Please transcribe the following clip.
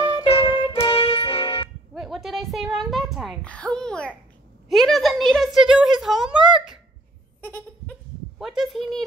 Saturdays. Wait, what did I say wrong that time? Homework. He doesn't need us to do his homework? What does he need